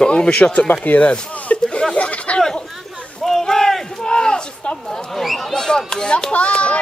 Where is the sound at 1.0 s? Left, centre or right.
Left.